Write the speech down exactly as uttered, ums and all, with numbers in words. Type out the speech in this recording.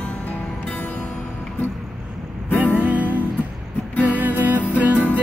Veme, ve de frente.